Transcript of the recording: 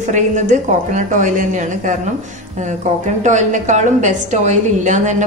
Prefer ചെയ്യുന്നത് coconut oil തന്നെയാണ്. കാരണം കോക്കനട്ട് ഓയിലിനേക്കാളും ബെസ്റ്റ് ഓയിൽ ഇല്ല എന്ന് തന്നെ.